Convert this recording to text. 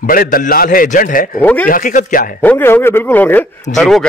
बड़े दलाल है, एजेंट है। होंगे। ये हकीकत क्या है? होंगे, होंगे, बिल्कुल होंगे। और वो।